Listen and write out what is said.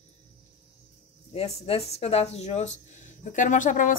Desses pedaços de osso. Eu quero mostrar pra vocês.